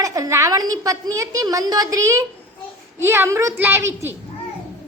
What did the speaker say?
રાવણની પત્ની હતી મંદોદરી, એ અમૃત લાવી હતી.